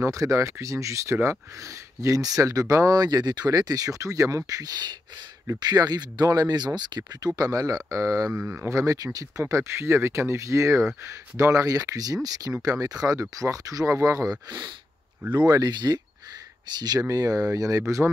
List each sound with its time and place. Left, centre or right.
0.0 s speech: right
3.4 s speech: right
4.5 s speech: right
7.3 s speech: right
9.4 s speech: right
15.2 s speech: right
15.5 s speech: right
17.1 s speech: right